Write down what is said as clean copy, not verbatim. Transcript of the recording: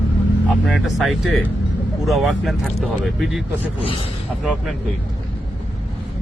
আপনার একটা সাইটে পুরো ওয়ার্ক প্ল্যান থাকতে হবে। পিডির কাছে কই আপনার ওয়ার্ক প্ল্যান কই?